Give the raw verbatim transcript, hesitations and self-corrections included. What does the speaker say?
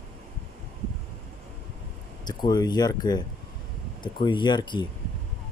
Такое яркое, такой яркий.